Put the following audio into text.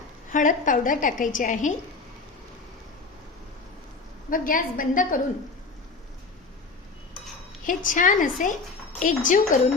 हळद पावडर टाकायची आहे व गॅस बंद करून हे छान असे एकजीव करून.